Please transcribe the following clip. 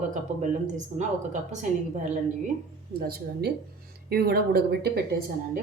ఒక కప్పు బెల్లం తీసుకున్నా, ఒక కప్పు శనగబ్యాళ్ళండి ఇవి. ఇలా చూడండి, ఇవి కూడా ఉడకబెట్టి పెట్టేశానండి.